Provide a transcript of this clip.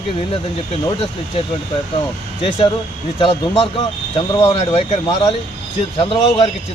వీల్లేదని చెప్పి నోటీసులు ఇచ్చేటువంటి ప్రయత్నం చేశారు. ఇది చాలా దుర్మార్గం. చంద్రబాబు నాయుడు వైఖరి మారాలి. చంద్రబాబు గారికి.